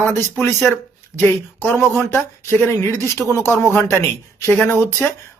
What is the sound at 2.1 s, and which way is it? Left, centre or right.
Speech, left.